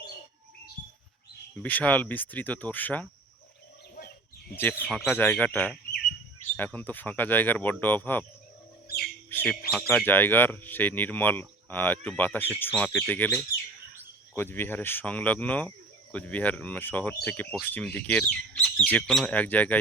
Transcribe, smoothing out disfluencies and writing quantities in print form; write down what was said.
বিশাল বিস্তৃত তোরসা, যে ফাঁকা জায়গাটা, এখন তো ফাঁকা জায়গার বড্ড অভাব, সেই ফাঁকা জায়গার সেই নির্মল একটু বাতাসের ছোঁয়া পেতে গেলে কোচবিহারের সংলগ্ন কোচবিহার শহর থেকে পশ্চিম দিকের যে কোনো এক জায়গায়।